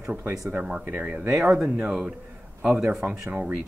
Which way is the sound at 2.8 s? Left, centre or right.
Right.